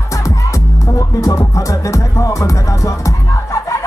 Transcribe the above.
Want me to book, I bet they take off and take a shot.